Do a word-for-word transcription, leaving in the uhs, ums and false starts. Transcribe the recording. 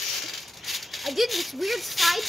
I did this weird side.